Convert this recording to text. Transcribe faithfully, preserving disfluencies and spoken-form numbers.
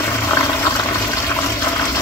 (no speech)